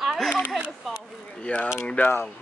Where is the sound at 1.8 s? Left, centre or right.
Left.